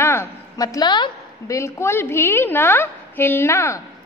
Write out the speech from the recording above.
मतलब बिल्कुल भी न हिलना।